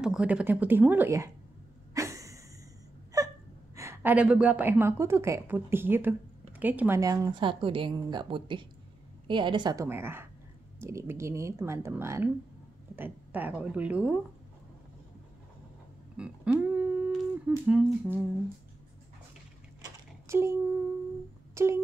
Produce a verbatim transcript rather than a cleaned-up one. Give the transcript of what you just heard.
Gue dapetnya putih mulu ya? Ada beberapa ehmaku tuh kayak putih gitu. Kayak cuman yang satu deh yang nggak putih. Iya, ada satu merah. Jadi begini teman-teman, kita taruh dulu. Celing, celing.